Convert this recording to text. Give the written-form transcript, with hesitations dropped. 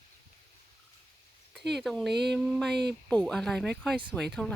ที่ตรงนี้ไม่ปลูกอะไรไม่ค่อยสวยเท่าไหร่